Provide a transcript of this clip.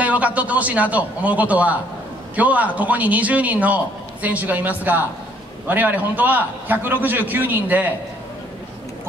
分かっとってほしいなと思うことは、今日はここに20人の選手がいますが、我々本当は169人で。